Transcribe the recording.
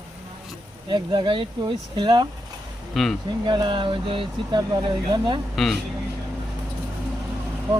এক জায়গায় একটু ওই ছিলাম। সিঙ্গারা ওই যে সীতার বাড়ি ওইখানে।